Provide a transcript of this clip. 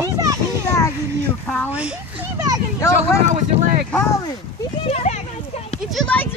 Teabagging you, Colin. Teabagging you. Choke him out with your leg. Colin. He's teabagging you. Get your legs.